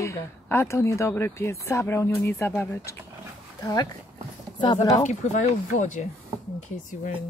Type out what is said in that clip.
A to niedobry pies. Zabrał Niuni zabaweczki. Tak? Zabrał. Zabawki pływają w wodzie. In case you weren't.